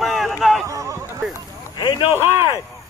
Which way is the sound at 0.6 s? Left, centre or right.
Right.